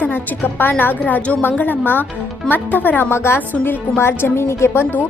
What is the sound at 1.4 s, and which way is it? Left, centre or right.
A woman's voice, left.